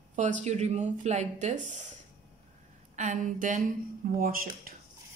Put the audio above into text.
First you remove like this and then wash it.